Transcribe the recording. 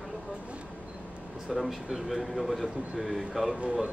Postaramy się też wyeliminować atuty Calvo,